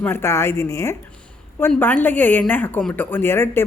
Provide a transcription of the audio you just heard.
ಮಾಡ್ತಾ ಇದ್ದೀನಿ. ಒಂದು ಬಾಣಲೆಗೆ ಎಣ್ಣೆ ಹಾಕ್ಕೊಂಬಿಟ್ಟು ಒಂದು 2 ಟೇಬಲ್.